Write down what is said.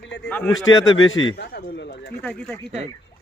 কুষ্টিয়াতে বেশি।